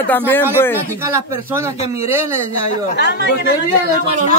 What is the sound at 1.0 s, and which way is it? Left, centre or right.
Speech, centre.